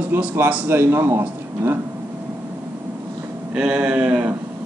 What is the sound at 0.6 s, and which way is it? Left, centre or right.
Speech, right.